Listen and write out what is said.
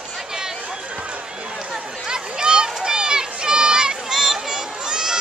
Let's go, Sanchez!